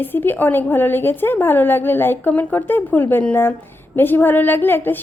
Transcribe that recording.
Recipe অনেক ভালো লেগেছে। ভালো লাগলে লাইক কমেন্ট করতে ভুলবেন না। বেশি ভালো লাগলে একটা।